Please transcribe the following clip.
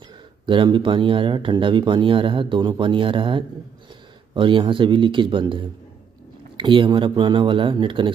गर्म भी पानी आ रहा है, ठंडा भी पानी आ रहा है, दोनों पानी आ रहा है और यहाँ से भी लीकेज बंद है। ये हमारा पुराना वाला नेट कनेक्शन।